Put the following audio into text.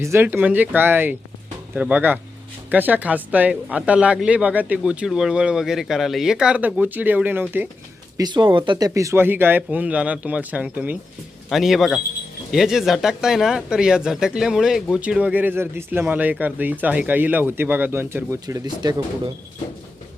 Result म्हणजे काय, तर बघा कशा खासताय. आता लागले बघा ते गोचीड वळवळ वगैरे करायला. एक अर्ध गोचीड एवढे नव्हते, पिसवा होता, त्या पिसवाही गायब होऊन जाणार तुम्हाला सांगतो मी. आणि हे बघा, हे जे झटकताय ना, तर या झटकल्यामुळे गोचीड वगैरे जर दिसलं मला एक अर्ध, हिचं आहे का, हिला होते बघा दोन चार गोचीड दिसते का कुठं.